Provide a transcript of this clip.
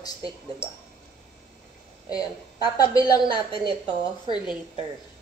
Stick, diba? Ayan. Tatabi lang natin ito for later.